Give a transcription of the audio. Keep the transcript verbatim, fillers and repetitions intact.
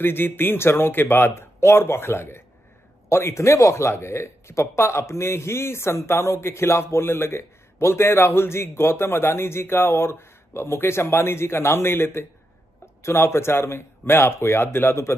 जी तीन चरणों के बाद और बौखला गए और इतने बौखला गए कि पप्पा अपने ही संतानों के खिलाफ बोलने लगे। बोलते हैं राहुल जी गौतम अदानी जी का और मुकेश अंबानी जी का नाम नहीं लेते चुनाव प्रचार में। मैं आपको याद दिला दूं।